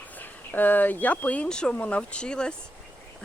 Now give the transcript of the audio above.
Я по-іншому навчилась.